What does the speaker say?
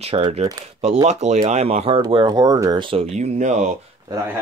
Charger. But luckily, I am a hardware hoarder, so you know that I